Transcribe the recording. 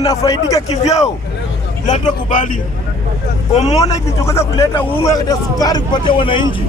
Wanafaidika kivyao, na tutakubali. Umeona ikitokeza kuleta unga na sukari kupatia wananchi.